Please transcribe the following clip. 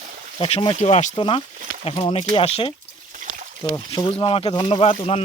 একসময় কেউ আসতো না, এখন অনেকেই আসে। তো সবুজ মামাকে ধন্যবাদ। ওনার।